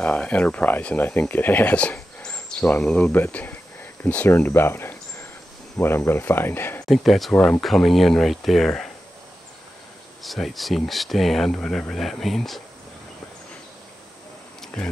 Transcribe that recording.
enterprise, and I think it has. So I'm a little bit concerned about what I'm going to find. I think that's where I'm coming in right there. Sightseeing stand, whatever that means. And